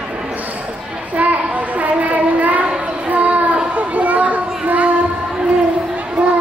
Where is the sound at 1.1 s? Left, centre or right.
Right.